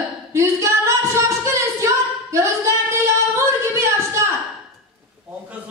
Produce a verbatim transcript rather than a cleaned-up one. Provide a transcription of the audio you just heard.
Rüzgarlar şaşkın esiyor, gözlerde yağmur gibi yaşlar. on Kasım.